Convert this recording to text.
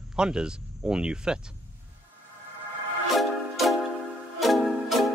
Honda's all-new Fit.